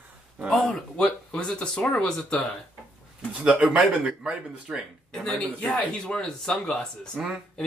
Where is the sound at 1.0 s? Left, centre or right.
Left.